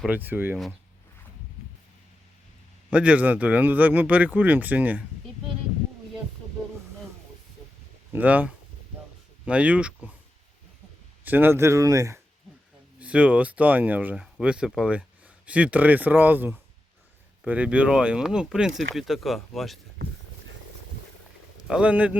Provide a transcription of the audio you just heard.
Працюємо. Надежда Анатоліївна, ну так ми перекурюємо чи ні? І перекуру я соберу не гості. Да. Там, що На юшку? Чи на деруни? Все, остання вже. Висипали всі три сразу. Перебираємо. Ну, в принципі, така, бачите. Але не,